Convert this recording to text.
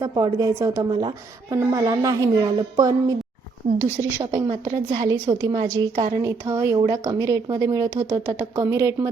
Pot घ्यायचा होता मला, पण मला नाही मिळालं. पण मी दुसरी शॉपिंग मात्र झालीच होती माझी, कारण इथं एवढ्या कमी रेटमध्ये मिळत होतं, तर आता कमी रेटमध्ये.